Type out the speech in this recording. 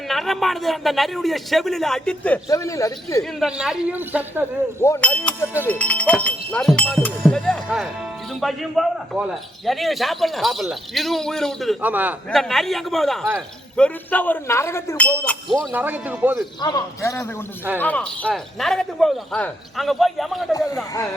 நரம்பானது அந்த நரியுடைய செவிலில அடித்து செவிலில் அடித்து இந்த நரியும் செத்தது. ஓ, நரியும் செத்தது. நரியும் மாட்டுது. இதுவும் பசியும் போகல, போல. எதையும் சாப்பிடல, சாப்பிடல. இதுவும் உயிரை விட்டுது. ஆமா. இந்த நரி எங்க போகுதான்? பெருத்த ஒரு நரகத்துக்கு போகுதான். ஓ, நரகத்துக்கு போகுது. ஆமா. பேராசை கொண்டது. ஆமா, நரகத்துக்கு போகுதான். அங்க போய் யமங்கிட்ட கேக்குதான்.